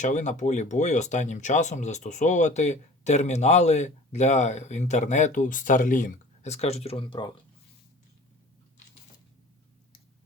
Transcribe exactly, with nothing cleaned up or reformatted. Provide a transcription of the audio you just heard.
Почали на полі бою останнім часом застосовувати термінали для інтернету Starlink. Я скажуть руни правду.